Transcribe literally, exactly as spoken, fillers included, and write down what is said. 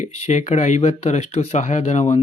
ಶೇಕಡ ಐವತ್ತರಷ್ಟು ಸಹಾಯಧನವನ್ನು.